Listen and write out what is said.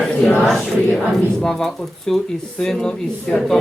Нашої. Амінь. Слава Отцю і Сину, і Святому.